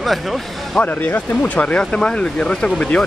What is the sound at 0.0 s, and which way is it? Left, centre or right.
Speech, centre.